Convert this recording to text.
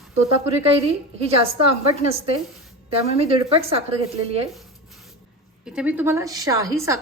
तोतापुरी कैरी ही जास्त आंबट नसते, त्यामुळे मी दीडपट साखर घेतलेली आहे. इथे मी तुम्हाला शाही साखर.